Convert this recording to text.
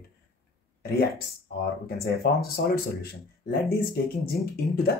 reacts, or we can say forms a solid solution. Lead is taking zinc into the